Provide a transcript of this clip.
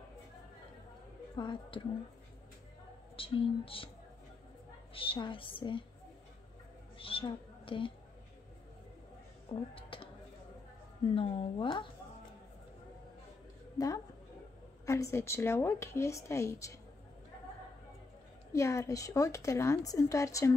4, 5, 6, 7, 8, 9, da? Al 10-lea ochi este aici. Iarăși, ochi de lanț, întoarcem.